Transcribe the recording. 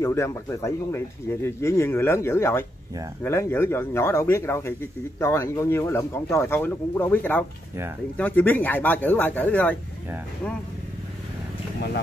Dụ đem bạc tỷ xuống đi, dĩ nhiên người lớn giữ rồi. Người lớn giữ rồi, nhỏ đâu biết đâu, thì chỉ cho này bao nhiêu nó lụm còn cho rồi thôi, nó cũng đâu biết cái đâu. Thì nó chỉ biết ngày ba cử thôi. Ừ.